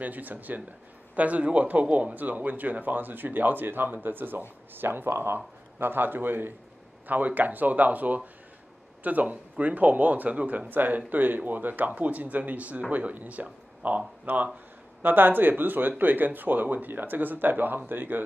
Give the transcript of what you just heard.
面去呈现的。但是如果透过我们这种问卷的方式去了解他们的这种想法啊，那他会感受到说，这种 Green Port 某种程度可能在对我的港埠竞争力是会有影响啊。那当然这也不是所谓对跟错的问题啦，这个是代表他们的一个。